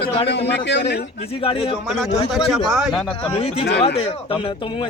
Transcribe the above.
ગાડી તમારે અત્યારે બીજી ગાડી તમે મૂવી પૂછી લો. ના, ના, તમે મૂવીથી જવા દે તમને તો હું.